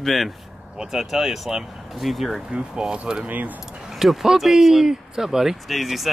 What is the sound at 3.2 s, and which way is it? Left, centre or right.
Speech, right.